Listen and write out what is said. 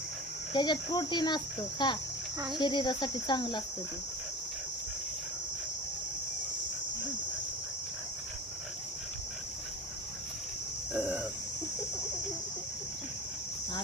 त्याच्यात प्रोटीन असतं, खा. शरीरासाठी चांगलं असतं ते.